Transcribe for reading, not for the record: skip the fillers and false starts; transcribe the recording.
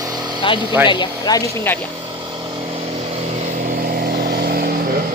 Raju Pindariya, Raju Pindariya.